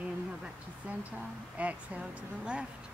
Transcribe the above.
Inhale back to center. Exhale to the left.